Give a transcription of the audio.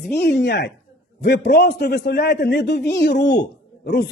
Звільнять. Ви просто висловляєте недовіру.